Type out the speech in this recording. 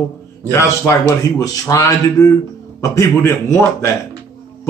Yeah. That's like what he was trying to do, but people didn't want that.